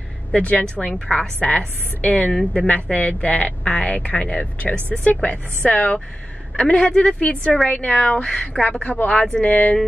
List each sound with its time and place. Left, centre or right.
0.3 s speech: left
0.9 s a woman's voice: centre
1.4 s speech: left